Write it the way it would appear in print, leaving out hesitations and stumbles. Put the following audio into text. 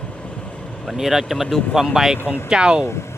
วันนี้เราจะมาดูความไวของเจ้า